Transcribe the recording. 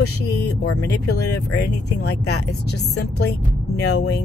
Pushy or manipulative or anything like that. It's just simply knowing.